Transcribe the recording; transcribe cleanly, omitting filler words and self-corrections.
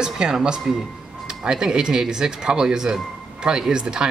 This piano must be, I think 1886 probably is the time.